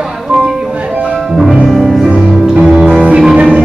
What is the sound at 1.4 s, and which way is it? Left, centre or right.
Music, centre.